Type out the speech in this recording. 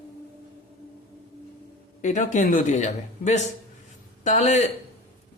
এটাও কেন্দ্র দিয়ে যাবে। বেশ, তাহলে।